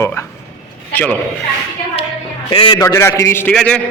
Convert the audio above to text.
চলো, এই দরজাটা আটকে দিস, ঠিক আছে?